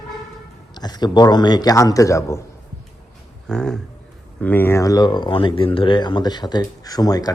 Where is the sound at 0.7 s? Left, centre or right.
Centre.